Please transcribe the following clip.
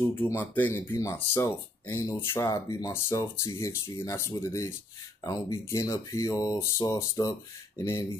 Do my thing and be myself. Ain't no try, be myself, T History, and that's what it is. I don't be getting up here all sauced up and then be